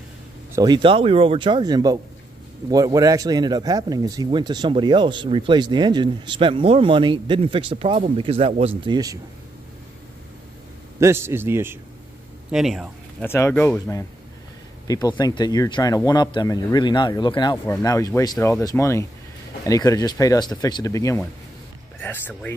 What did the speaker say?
So he thought we were overcharging him, but what actually ended up happening is he went to somebody else, replaced the engine, spent more money, didn't fix the problem because that wasn't the issue. This is the issue. Anyhow, that's how it goes, man. People think that you're trying to one-up them, and you're really not. You're looking out for him. Now he's wasted all this money, and he could have just paid us to fix it to begin with. But that's the way.